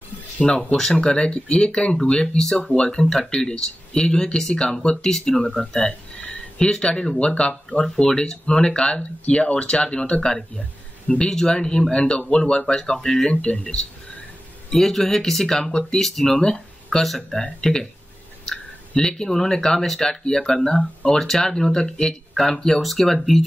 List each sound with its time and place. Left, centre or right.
0.4 s speech: left
0.7 s speech: centre
5.5 s a sound: centre
6.7 s speech: centre
11.2 s speech: centre
14.7 s speech: centre
15.6 s speech: centre
16.0 s speech: centre
17.4 s speech: centre